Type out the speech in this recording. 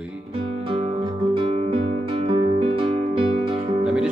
Let me just